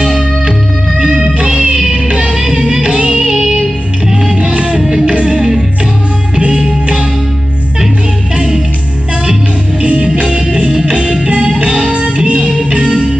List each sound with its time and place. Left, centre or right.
0.0 s music: centre
0.5 s music: centre
2.0 s music: right
2.3 s music: centre
2.8 s music: right
3.2 s music: centre
4.4 s music: right
4.7 s music: centre
6.5 s music: right
9.8 s music: right